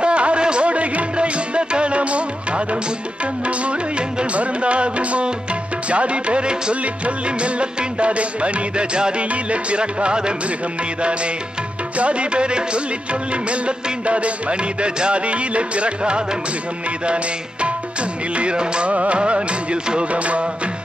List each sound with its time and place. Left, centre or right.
0.0 s music: right
4.2 s music: right
12.0 s music: right